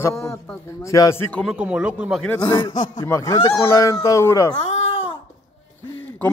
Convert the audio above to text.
Si así come como loco, imagínate, imagínate con la dentadura.